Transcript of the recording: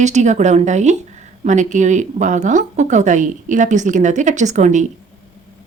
టేస్టీగా కూడా ఉంటాయి, మనకి బాగా కుక్ అవుతాయి. ఇలా పీసుల కింద అయితే కట్ చేసుకోండి.